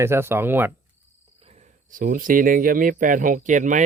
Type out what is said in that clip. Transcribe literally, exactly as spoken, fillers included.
ซะสองงวด ศูนย์สี่หนึ่งจะมีแปดหกเจ็ดไหม